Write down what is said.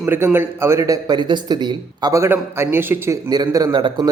മൃഗങ്ങൾ അവരുടെ പരിതസ്ഥിതിയിൽ അപകടം അന്വേഷിച്ച് നിരന്തരം നടക്കുന്ന.